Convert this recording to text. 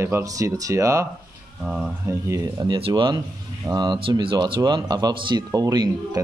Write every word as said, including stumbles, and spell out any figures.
Valve seat a chhia a, hei hi ania chuan chumi zawhah chuan a valve seat o-ring.